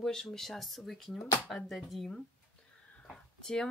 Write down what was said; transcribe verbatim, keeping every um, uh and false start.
Больше мы сейчас выкинем, отдадим. Тем.